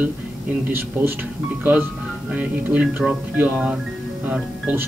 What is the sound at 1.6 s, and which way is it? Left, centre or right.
Speech, right.